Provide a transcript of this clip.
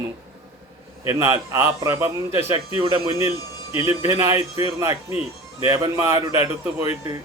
എന്നാൽ ആ പ്രപഞ്ച ശക്തിയുടെ മുന്നിൽ ഇളിഭ്യനായി തീർന്ന അഗ്നി ദേവന്മാരുടെ അടുത്ത് പോയിട്ട്